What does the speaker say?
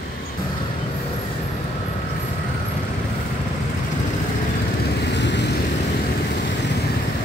(no speech)